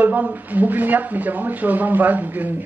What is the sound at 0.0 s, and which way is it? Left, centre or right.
Speech, right.